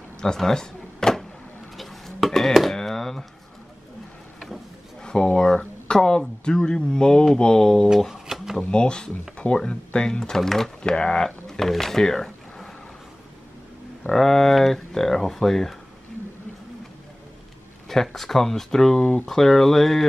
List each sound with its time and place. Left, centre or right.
0.2 s power windows: centre
1.8 s dishes: centre
2.7 s a sound: centre
5.0 s speech: centre
8.1 s a sound: centre
8.5 s speech: centre
10.8 s speech: left
14.1 s speech: centre
17.8 s speech: centre